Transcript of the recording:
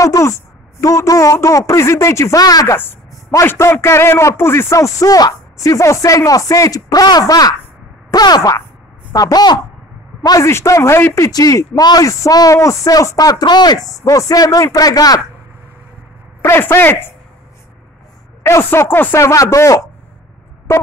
Do presidente Vargas. Nós estamos querendo uma posição sua. Se você é inocente, prova! Prova! Tá bom? Nós estamos repetir. Nós somos seus patrões. Você é meu empregado. Prefeito, eu sou conservador. Tô